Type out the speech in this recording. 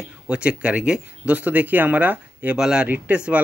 वो चेक करेंगे। दोस्तों देखिए हमारा ये वाला रिटेस्ट वाला।